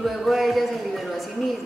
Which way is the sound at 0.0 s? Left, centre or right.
Centre.